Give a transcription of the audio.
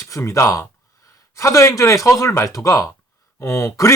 싶습니다. 사도행전의 서술 말투가